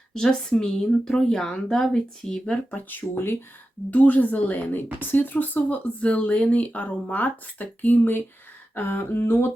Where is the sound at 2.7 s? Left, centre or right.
Left.